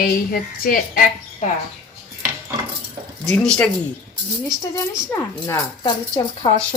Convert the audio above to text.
এই হচ্ছে একটা। জিনিসটা কি? জিনিসটা জানিস না? না। তাহলে চল খাওয়ার।